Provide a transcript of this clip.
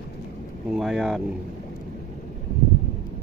Lumayan.